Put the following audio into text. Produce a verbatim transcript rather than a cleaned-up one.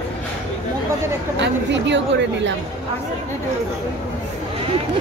আমি ভিডিও করে নিলাম।